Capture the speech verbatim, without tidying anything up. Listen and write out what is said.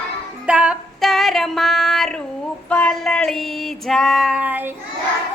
દફતર મારું પલળી જાય.